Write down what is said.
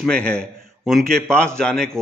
में है, उनके पास जाने को।